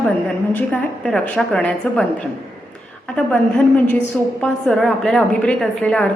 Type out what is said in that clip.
बंधन म्हणजे काय? तर रक्षा करण्याचं बंधन. आता बंधन म्हणजे सोपा, सरळ, आपल्याला अभिप्रेत असलेला अर्थ.